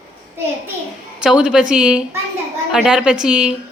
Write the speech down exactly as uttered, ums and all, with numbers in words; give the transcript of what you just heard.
તેર. ચૌદ પછી? પંદર. અઢાર પછી?